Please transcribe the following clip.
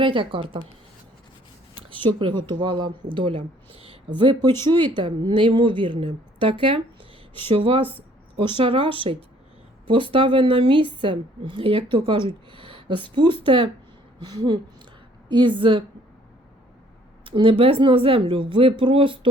Третя карта, що приготувала доля. Ви почуєте неймовірне, таке, що вас ошарашить, поставить на місце, як то кажуть, спусте із небес на землю. Ви просто.